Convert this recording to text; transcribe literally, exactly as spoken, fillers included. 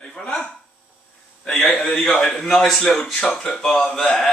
Et voila! There you go, and then you got a nice little chocolate bar there.